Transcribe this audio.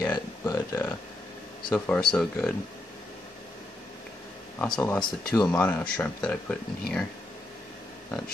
Yet, but so far so good. Also lost the 2 Amano shrimp that I put in here. Not